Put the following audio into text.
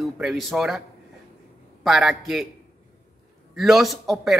Fiduprevisora para que los operadores.